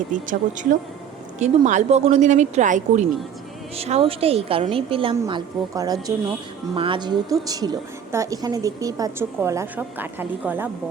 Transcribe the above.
খেতে ইচ্ছা করছিল, কিন্তু মালপোয়া কোনো দিন আমি ট্রাই করিনি। সাহসটা এই কারণেই পেলাম মালপোয়া করার জন্য, মা যেহেতু ছিল। তা এখানে দেখতেই পাচ্ছ কলা, সব কাঁঠালি কলা।